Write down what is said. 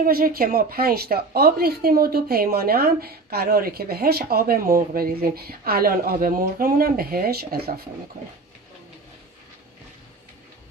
باشه که ما 5 تا آب ریختیم و 2 پیمانه هم قراره که بهش آب مرغ بریزیم. الان آب مرغمونم بهش اضافه می‌کنیم.